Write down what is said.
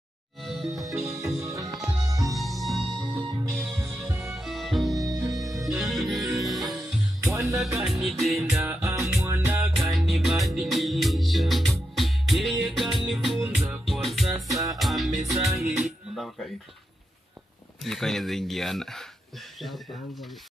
Mwana kanitenda, mwana kanibadilisha, yeye kanifunza, kwa sasa amesahi. Nataka kuweka intro. Ilikuwa inaweza ingiana. Sasa anza.